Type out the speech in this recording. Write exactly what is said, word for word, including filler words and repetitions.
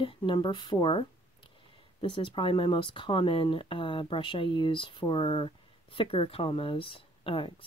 Number four. This is probably my most common uh, brush I use for thicker commas, uh,